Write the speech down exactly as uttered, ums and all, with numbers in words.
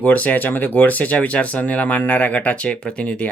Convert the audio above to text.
गोडसे याच्यामध्ये गोडसेच्या विचारसरणीला मानणाऱ्या गटाचे प्रतिनिधी.